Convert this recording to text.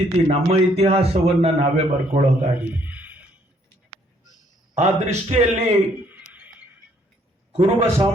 ರೀತಿ ನಮ್ಮ ಇತಿಹಾಸವನ್ನು ನಾವೇ ಬರ್ಕೊಳ್ಳೋದಾಗಿದೆ. ಆ ದೃಷ್ಟಿಯಲ್ಲಿ ಕುರುಬ.